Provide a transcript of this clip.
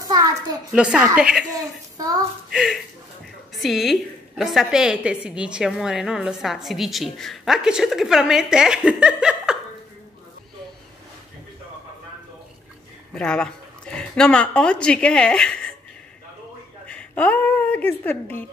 Lo sate? Adesso? Sì? Lo sapete, si dice, amore, non lo sa. Si dici. Ah, che certo che veramente. Brava. No, ma oggi che è? Oh, che stordita.